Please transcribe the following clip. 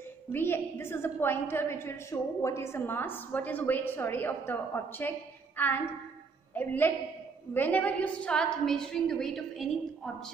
This is a pointer which will show what is the mass, what is the weight, sorry, of the object. And whenever you start measuring the weight of any object,